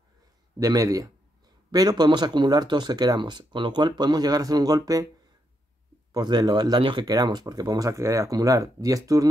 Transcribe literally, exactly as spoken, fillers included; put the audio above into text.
de media. Pero podemos acumular todos los que queramos, con lo cual podemos llegar a hacer un golpe, pues, de lo, el daño que queramos, porque podemos acumular diez turnos.